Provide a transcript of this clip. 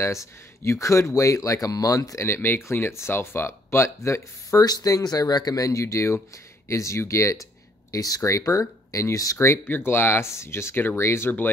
You could wait like a month and it may clean itself up. But the first things I recommend you do is you get a scraper and you scrape your glass. You just get a razor blade.